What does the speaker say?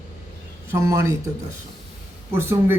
সম্মানিত দর্শক, প্রসঙ্গে।